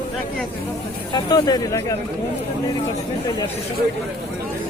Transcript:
এত দেরি লাগে, আমি কোনো দেরি করছি না, চলে আসছি।